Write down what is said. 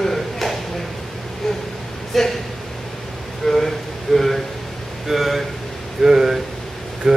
Good. Good. Sit. Good, good, good, good, good.